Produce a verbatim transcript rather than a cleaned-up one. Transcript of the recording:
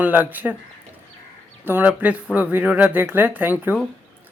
লাগছে। তোমরা প্লিজ পুরো ভিডিওটা দেখলে, thank you.